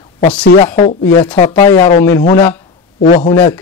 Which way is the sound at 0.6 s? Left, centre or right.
Centre.